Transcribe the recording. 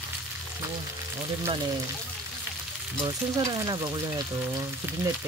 뭐 오랜만에 뭐 생선을 하나 먹으려 해도 비린내.